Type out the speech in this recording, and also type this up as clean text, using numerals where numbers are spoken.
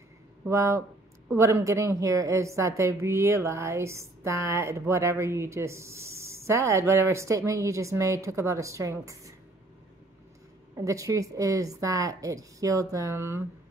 Well, what I'm getting here is that they realize that whatever you just said, whatever statement you just made, took a lot of strength. And the truth is that it healed them.